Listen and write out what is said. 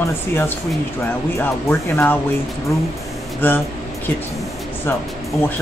Want to see us freeze dry. We are working our way through the kitchen. So, or should